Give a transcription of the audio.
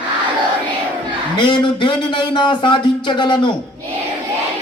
నేను దేనినైనా సాధించగలను.